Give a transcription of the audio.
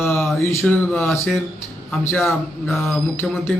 Insurance असेल, आमच्या मुख्यमंत्री.